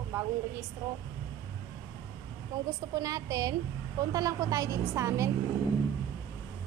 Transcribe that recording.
Bagong rehistro. Kung gusto po natin, punta lang po tayo dito sa amin.